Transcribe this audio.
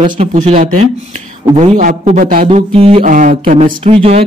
प्रश्न पूछे जाते हैं। वही आपको बता दूं कि केमिस्ट्री जो है,